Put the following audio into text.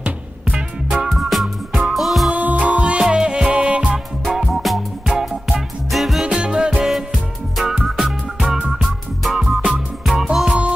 Ooh, yeah.